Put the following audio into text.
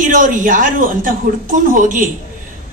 ಇರೋರು ಯಾರು ಅಂತ ಹುಡ್ಕೊಂಡು ಹೋಗಿ.